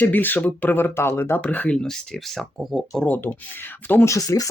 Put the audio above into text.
Більше ви привертали, да, прихильності всякого роду, в тому числі.